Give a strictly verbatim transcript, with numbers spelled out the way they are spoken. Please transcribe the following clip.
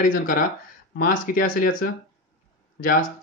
करा, मास किती असेल याचं जास्त?